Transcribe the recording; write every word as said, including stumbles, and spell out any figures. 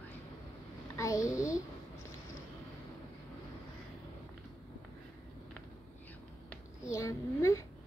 I M.